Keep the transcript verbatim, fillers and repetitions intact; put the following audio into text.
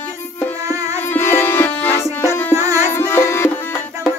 Gözü naz bilan, kaşın naz bilan.